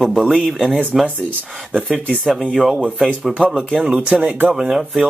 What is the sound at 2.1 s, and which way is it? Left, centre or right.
Speech, centre.